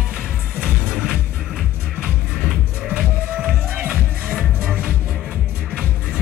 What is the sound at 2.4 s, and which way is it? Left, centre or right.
Music, centre.